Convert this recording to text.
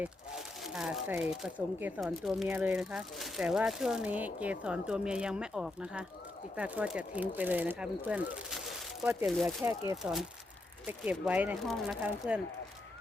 ใส่ผสมเกสรตัวเมียเลยนะคะ แต่ว่าช่วงนี้เกสรตัวเมียยังไม่ออกนะคะติ๊กตาก็จะทิ้งไปเลยนะคะเพื่อนๆ ก็จะเหลือแค่เกสร ไปเก็บไว้ในห้องนะคะเพื่อนๆ